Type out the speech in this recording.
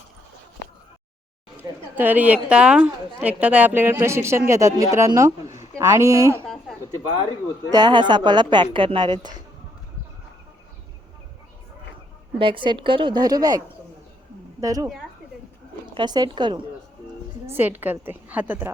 तर एकता एकता ताई आपल्याकडे प्रशिक्षण घेतात मित्रांनो आणि ते बारीक होतं. त्या ह्या सापाला पॅक करणार आहेत. बॅग सेट करू? धरू बॅग? धरू का सेट करू? सेट करते, हातात राहा.